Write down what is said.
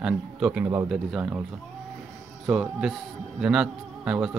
And talking about the design also. So this, the nut I was